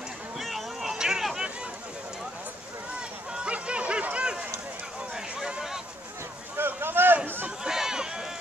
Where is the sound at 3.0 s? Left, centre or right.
Right.